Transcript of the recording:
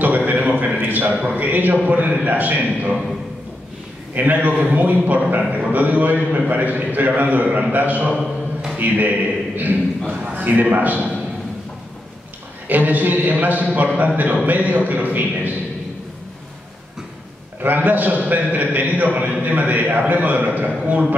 Que tenemos que analizar, porque ellos ponen el acento en algo que es muy importante. Cuando digo ellos, me parece, estoy hablando de Randazzo y de Massa. Es decir, es más importante los medios que los fines. Randazzo está entretenido con el tema de hablemos de nuestras culpas,